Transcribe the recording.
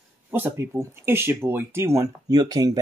What's up, people? It's your boy, D1 New York King.